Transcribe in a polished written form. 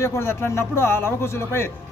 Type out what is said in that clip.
చేయకూడదు. అట్లన్నప్పుడు ఆ లవకుశులపై